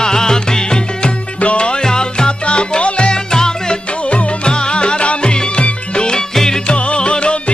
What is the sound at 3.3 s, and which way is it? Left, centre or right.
Music, left.